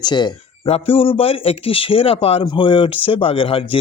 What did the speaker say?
রাফিউল ভাইয়ের একটি সেরা ফার্ম হয়ে উঠছে বাগেরহাট।